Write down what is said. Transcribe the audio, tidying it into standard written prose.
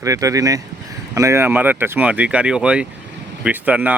સેક્રેટરીને અને અમારા ટચમાં અધિકારીઓ હોય વિસ્તારના.